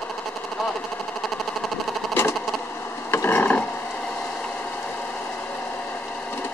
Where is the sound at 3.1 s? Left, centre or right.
Left.